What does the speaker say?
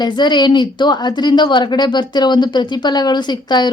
Pleasure ಏನಿತ್ತು ಅದರಿಂದ ಹೊರಗಡೆ ಬರ್ತಿರೋ ಒಂದು ಪ್ರತಿಫಲಗಳು ಸಿಗ್ತಾ.